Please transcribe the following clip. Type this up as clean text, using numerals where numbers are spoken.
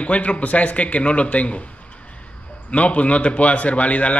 Encuentro, pues sabes qué, que no lo tengo. No, pues no te puedo hacer válida la